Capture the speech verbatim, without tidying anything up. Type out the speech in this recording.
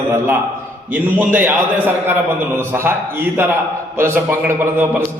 ಅಲ್ಲ. ಇನ್ನು ಮುಂದೆ ಯಾವುದೇ ಸರ್ಕಾರ ಬಂದರೂ ಸಹ ಈ ಥರ ಪರಿಶಿಷ್ಟ ಪಂಗಡ ಬರೋದು, ಪರಿಶಿಷ್ಟ.